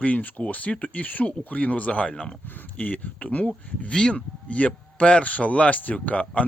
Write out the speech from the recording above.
Українську освіту і всю Україну в загальному. І тому він є перша ластівка.